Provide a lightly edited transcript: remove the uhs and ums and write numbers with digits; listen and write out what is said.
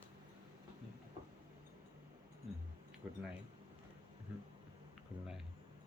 Good night. Good night.